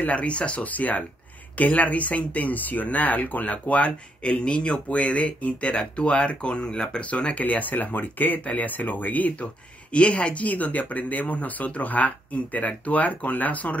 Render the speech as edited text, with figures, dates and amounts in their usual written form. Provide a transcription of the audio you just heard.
La risa social, que es la risa intencional con la cual el niño puede interactuar con la persona que le hace las morisquetas, le hace los jueguitos. Y es allí donde aprendemos nosotros a interactuar con la sonrisa.